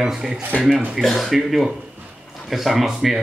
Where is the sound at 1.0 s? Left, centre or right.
Centre.